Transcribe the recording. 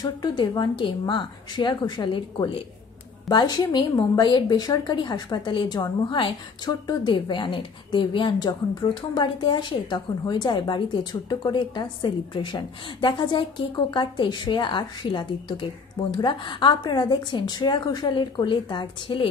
ছোট্ট দেবানকে মা শ্রেয়া ঘোষালের কোলে। 22শে মে মুম্বাইয়ের বেসরকারি হাসপাতালে জন্ম হয় ছোট্ট দেবয়ানের। দেবয়ান যখন প্রথম বাড়িতে আসে তখন হয়ে যায় বাড়িতে ছোট্ট করে একটা সেলিব্রেশন। দেখা যায় কেকও কাটতে শ্রেয়া আর শিলাদিত্যকে। বন্ধুরা, আপনারা দেখছেন শ্রেয়া ঘোষালের কোলে তার ছেলে।